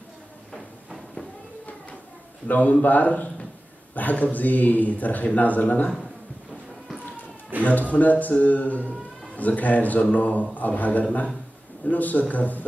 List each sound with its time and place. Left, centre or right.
0.6 s a sound: centre
2.4 s speech: left
7.6 s speech: left